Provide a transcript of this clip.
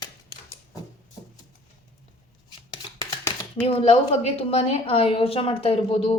ನೀವು ಲವ್ ಬಗ್ಗೆ ತುಂಬಾ ಯೋಚನೆ ಮಾಡ್ತಾ ಇರ್ಬೋದು.